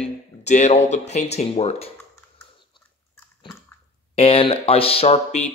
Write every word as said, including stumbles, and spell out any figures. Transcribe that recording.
Did all the painting work. And I Sharpied.